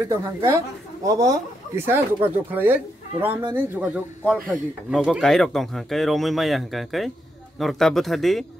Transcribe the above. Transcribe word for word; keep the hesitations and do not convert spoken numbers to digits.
Tongkhangke obo kisa jogajog khlaiye romnani jogajog call khlaidi. Nogo kairok tongkhangke romui maya hingkhe norok ta bwthardi.